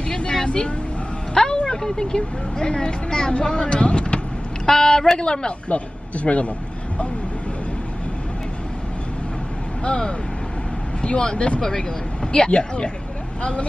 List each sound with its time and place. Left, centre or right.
0.1 s vehicle: centre
1.3 s speech: centre
4.6 s speech: centre
5.7 s a man's voice: left
9.8 s speech: left